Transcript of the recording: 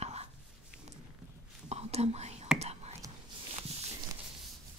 Olha lá. Olha o tamanho, olha o tamanho.